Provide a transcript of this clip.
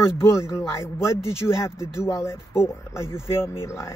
Bully, like, what did you have to do all that for? Like, you feel me? Like,